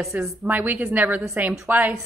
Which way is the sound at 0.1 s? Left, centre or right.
Right.